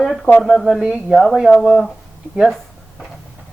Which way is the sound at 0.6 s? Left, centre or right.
Centre.